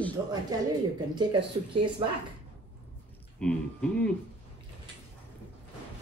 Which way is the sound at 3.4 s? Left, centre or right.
Centre.